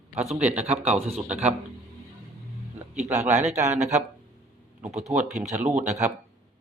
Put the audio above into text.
พระสมเด็จนะครับเก่าสุดๆนะครับ อีกหลากหลายรายการนะครับ หลวงปู่ทวดพิมพ์ชะลูดนะครับ